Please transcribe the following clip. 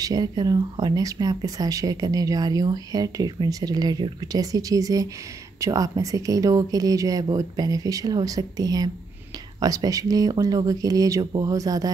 Share करूं। और next मैं आपके साथ शेयर करने जा रही हूँ हेयर ट्रीटमेंट से रिलेटेड कुछ ऐसी चीज़ें जो आप में से कई लोगों के लिए जो है बहुत बेनिफिशियल हो सकती हैं, और स्पेशली उन लोगों के लिए जो बहुत ज़्यादा।